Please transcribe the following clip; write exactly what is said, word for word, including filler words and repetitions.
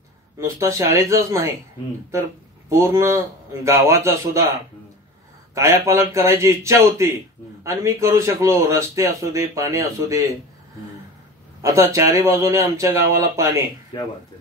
नुसता शाळेचाच नाही हम्म. तर पूर्ण गावाचा सुद्धा कायापालट करायची इच्छा होती आणि मी करू शकलो. रस्ते असू दे, पाणी असू दे. हम्म. आता चारी बाजूने आमच्या गावाला पाणी. क्या बात है.